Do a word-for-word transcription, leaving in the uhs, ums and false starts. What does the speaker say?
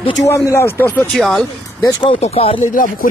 Duce oamenii la ajutor social, deci cu autocarele de la București.